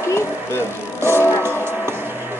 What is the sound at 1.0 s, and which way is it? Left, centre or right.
Music, left.